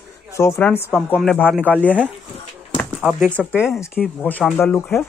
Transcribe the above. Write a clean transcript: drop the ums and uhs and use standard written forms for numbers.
So friends, pump को हमने बाहर निकाल लिया है, आप देख सकते हैं इसकी बहुत शानदार लुक है।